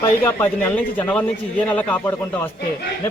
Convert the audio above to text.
పైగా 10 నెలల నుంచి జనవరి నుంచి ఇదే నెల కాపాడుకుంటూ వస్తే.